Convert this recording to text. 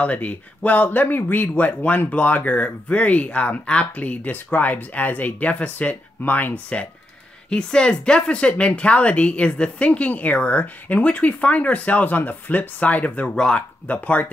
Well, let me read what one blogger very aptly describes as a deficit mindset. He says, deficit mentality is the thinking error in which we find ourselves on the flip side of the rock, the part